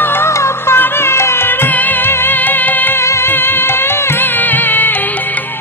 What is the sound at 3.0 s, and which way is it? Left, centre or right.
Music, left.